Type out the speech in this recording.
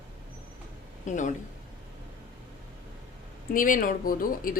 ನೋಡಿ, ನೀವೇ ನೋಡ್ಬೋದು ಇದು.